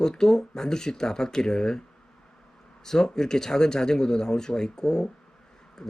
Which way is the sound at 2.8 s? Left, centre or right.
Centre.